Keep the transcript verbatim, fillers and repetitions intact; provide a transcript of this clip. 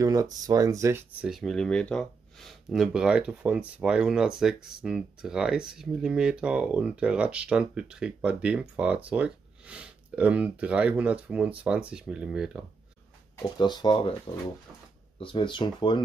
vierhundertzweiundsechzig Millimeter, eine Breite von zweihundertsechsunddreißig Millimeter und der Radstand beträgt bei dem Fahrzeug, ähm, dreihundertfünfundzwanzig Millimeter. Auch das Fahrwerk, also das ist mir jetzt schon vorhin